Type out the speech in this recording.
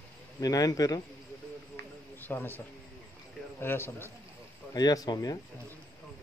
మీ నాయన పేరు? స్వామి సార్. అయ్యా స్వామి సార్. అయ్యా స్వామి.